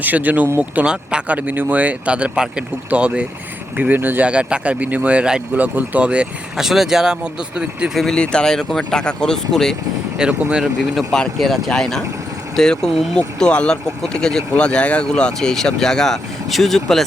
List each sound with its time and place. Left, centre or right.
0.0 s speech: right
1.4 s speech: right
3.8 s speech: right
4.3 s speech: centre
6.6 s speech: centre
8.1 s speech: centre
10.2 s speech: centre
10.6 s speech: centre